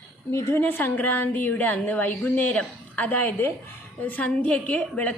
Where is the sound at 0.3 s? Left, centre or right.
Left.